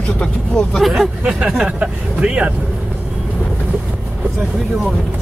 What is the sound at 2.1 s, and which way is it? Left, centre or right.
Vehicle, right.